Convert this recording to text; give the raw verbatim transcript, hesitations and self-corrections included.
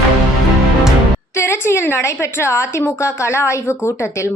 திருச்சியில் நடைபெற்ற அதிமுக கள ஆய்வுக் கூட்டத்தில்.